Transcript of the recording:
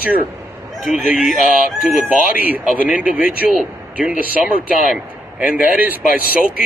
To the body of an individual during the summertime, and that is by soaking.